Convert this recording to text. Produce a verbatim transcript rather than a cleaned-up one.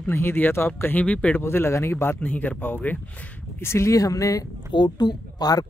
नहीं दिया तो आप कहीं भी पेड़ पौधे लगाने की बात नहीं कर पाओगे। इसीलिए हमने O two park.